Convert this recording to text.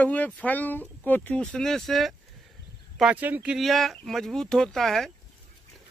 हुए फल को चूसने से पाचन क्रिया मजबूत होता है।